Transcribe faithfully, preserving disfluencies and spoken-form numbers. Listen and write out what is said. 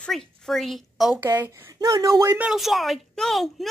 Free, free, okay. No, no way, Metal Sonic! No, no!